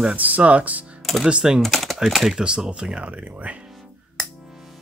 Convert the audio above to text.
That sucks, but this thing, I take this little thing out anyway.